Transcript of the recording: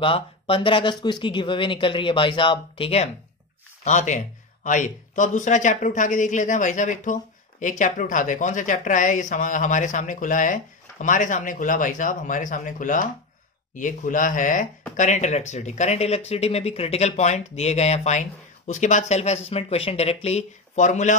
15 अगस्त को इसकी give away निकल रही है भाई साहब, ठीक है। आते हैं, आइए तो अब दूसरा चैप्टर उठा के देख लेते हैं भाई साहब। एक चैप्टर उठाते हैं, कौन सा चैप्टर आया है ये हमारे सामने खुला है, हमारे सामने खुला भाई साहब, हमारे सामने खुला, ये खुला है current electricity. Current electricity में भी क्रिटिकल पॉइंट दिए गए हैं, फाइन। उसके बाद self assessment question directly, formula.